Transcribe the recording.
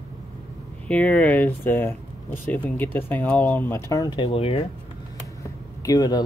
Here is the, let's see if we can get this thing all on my turntable here. Give it a